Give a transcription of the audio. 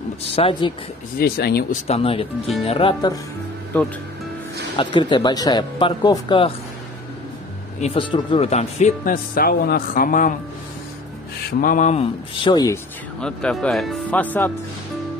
Садик. Здесь они установят генератор. Тут открытая большая парковка. Инфраструктура там фитнес, сауна, хамам, шмамам. Все есть. Вот такой фасад.